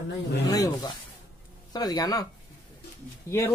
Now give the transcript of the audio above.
नहीं होगा। समझ गया ना? ये।